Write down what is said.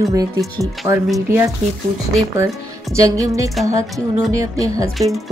में दिखी और मीडिया के पूछने पर जंगयुम ने कहा कि उन्होंने अपने हस्बैंड।